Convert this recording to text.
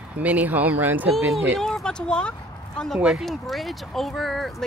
Many home runs have been hit. You know we're about to walk? On the fucking bridge over